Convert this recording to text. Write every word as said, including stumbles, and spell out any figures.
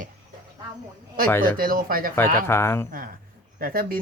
เราหมุนเอง เอ้ยเปิด gyro ไฟจะ ไฟจะค้าง อ่าแต่ถ้าบิน